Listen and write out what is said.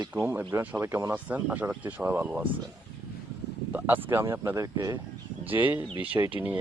আলাইকুম এভরিওয়ান, সবাই কেমন আছেন? আশা রাখছি সবাই ভালো আছেন। তো আজকে আমি আপনাদেরকে যে বিষয়টি নিয়ে